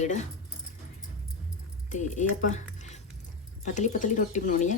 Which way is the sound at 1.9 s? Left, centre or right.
Left.